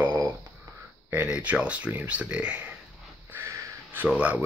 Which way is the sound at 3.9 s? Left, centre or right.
Right.